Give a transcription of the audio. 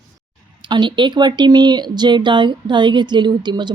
आणि एक वाटी मी जे डाळी घेतलेली होती, म्हणजे.